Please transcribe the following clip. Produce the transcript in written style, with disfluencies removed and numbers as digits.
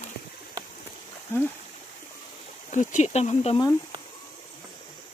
Hah? Kecil, teman-teman.